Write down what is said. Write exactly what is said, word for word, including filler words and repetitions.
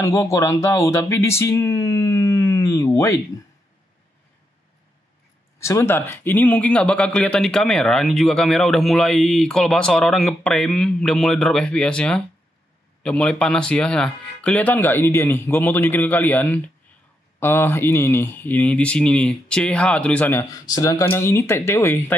Gue kurang tahu, tapi di sini, wait. Sebentar, ini mungkin nggak bakal kelihatan di kamera. Ini juga kamera udah mulai, kalau bahasa orang-orang nge-frame, udah mulai drop F P S-nya. Udah mulai panas ya. Nah, kelihatan nggak ini dia nih? Gue mau tunjukin ke kalian. Uh, ini ini, ini di sini nih, C H tulisannya. Sedangkan yang ini T W.